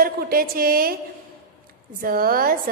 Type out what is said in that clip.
ખૂટે છે? ઝ.